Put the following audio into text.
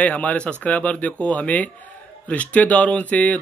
हमारे सब्सक्राइबर देखो, हमें रिश्तेदारों से,